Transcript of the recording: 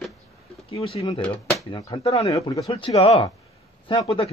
끼우시면 돼요. 그냥 간단하네요. 보니까 설치가 생각보다.